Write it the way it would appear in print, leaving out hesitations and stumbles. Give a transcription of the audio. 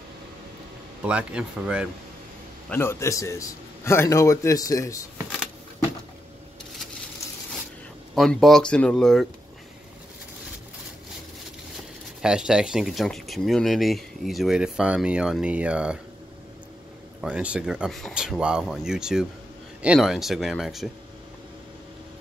Black infrared. I know what this is. I know what this is. Unboxing alert. Hashtag Sneaker Junkie Community. Easy way to find me on the on Instagram. Wow, on YouTube and on Instagram actually.